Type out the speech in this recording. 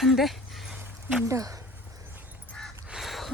ಅಂದೆ. ಆ್ಯಂಡ್.